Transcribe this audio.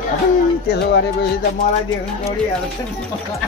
त्यसो गरेपछि त मलाई देख्नु परिहाल्छ।